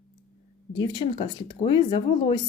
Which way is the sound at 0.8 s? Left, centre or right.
Centre.